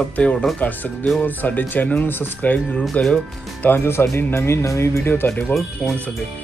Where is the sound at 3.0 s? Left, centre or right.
Left.